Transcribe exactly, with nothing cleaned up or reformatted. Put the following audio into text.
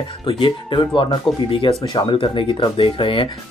तो ये David Warner को पीबीकेएस में शामिल करने की तरफ देख रहे हैं।